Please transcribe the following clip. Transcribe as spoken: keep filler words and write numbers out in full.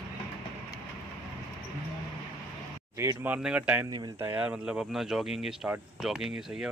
Wait मारने का time नहीं मिलता यार, मतलब अपना जॉगिंग ही स्टार्ट, जॉगिंग ही सही है।